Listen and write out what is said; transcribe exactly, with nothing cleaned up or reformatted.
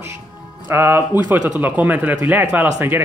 Uh, úgy folytatod a kommentedet, hogy lehet választani gyerek.